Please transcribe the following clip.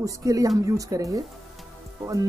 उसके लिए हम यूज करेंगे।